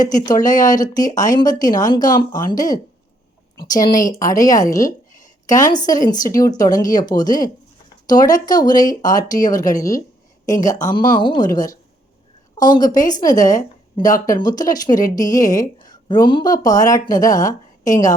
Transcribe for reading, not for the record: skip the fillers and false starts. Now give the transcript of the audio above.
1954ஆம் ஆண்டு Chennai அடையாறில் cancer institute தொடங்கிய போது தொடக்க உரை ஆற்றியவர்களில் எங்கள் அம்மாவும் ஒருவர். அவங்க பேசினதை டாக்டர் முத்துலட்சுமி ரெட்டியே ரொம்ப பாராட்டினதா எங்கள்.